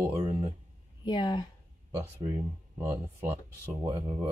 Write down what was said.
Water in the bathroom, like the flaps or whatever.